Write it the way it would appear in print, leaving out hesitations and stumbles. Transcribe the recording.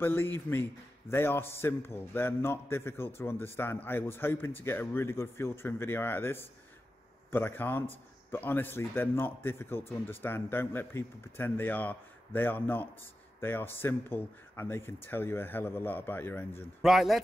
Believe me, they are simple. They're not difficult to understand. I was hoping to get a really good fuel trim video out of this, but I can't. But honestly, they're not difficult to understand. Don't let people pretend they are. They are not. They are simple and they can tell you a hell of a lot about your engine. Right, let's